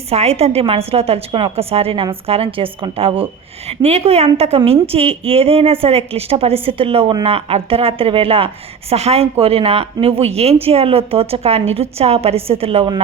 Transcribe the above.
సాయి తండ్రి మనసులో తలుచుకుని ఒక్కసారి నమస్కారం చేసుకుంటావు. నీకు అంతకు మించి ఏదైనా సరే క్లిష్ట పరిస్థితుల్లో ఉన్న, అర్ధరాత్రి వేళ సహాయం కోరినా నువ్వు ఏం చేయాలో తోచక నిరుత్సాహ పరిస్థితుల్లో ఉన్న.